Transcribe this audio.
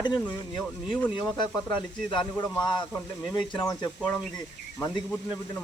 నీవు నియామక పత్రాలు ఇచ్చి దాన్ని కూడా మా అకౌంట్లో మేమే ఇచ్చినామని చెప్పుకోవడం ఇది మందికి పుట్టిన బిడ్డను.